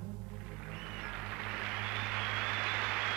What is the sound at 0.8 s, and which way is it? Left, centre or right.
Vehicle, centre.